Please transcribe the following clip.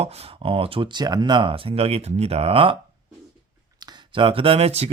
좋지 않나 생각이 듭니다. 자, 그 다음에 지금.